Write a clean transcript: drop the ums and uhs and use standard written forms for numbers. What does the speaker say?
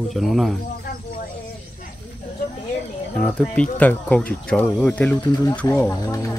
Cho nó nè, nó cứ bị tờ câu chỉ chờ tới lúc tung tung chúa.